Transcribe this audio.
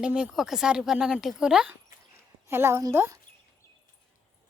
మీకు ఒకసారి పొన్నగంటి కూర ఎలా ఉందో.